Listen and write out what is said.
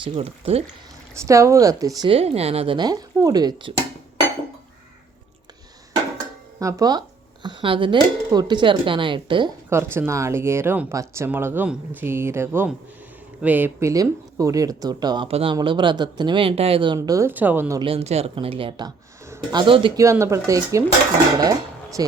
കൊടുത്ത് സ്റ്റൗ കത്തിച്ച് ഞാനതിനെ മൂടി വെച്ചു. അപ്പോൾ അതിന് കൂട്ടിച്ചേർക്കാനായിട്ട് കുറച്ച് നാളികേരവും പച്ചമുളകും ജീരകവും വേപ്പിലും കൂടി എടുത്തു കേട്ടോ. അപ്പോൾ നമ്മൾ വ്രതത്തിന് വേണ്ടിയായതുകൊണ്ട് ചുവന്നുള്ളി ഒന്നും ചേർക്കണില്ല കേട്ടോ. അത് ഒതുക്കി വന്നപ്പോഴത്തേക്കും നമ്മുടെ